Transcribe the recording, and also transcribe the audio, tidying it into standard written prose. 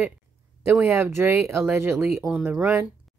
Then we have Dre allegedly on the run.